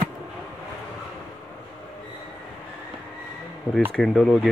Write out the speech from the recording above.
और ये स्कैंडल हो गया।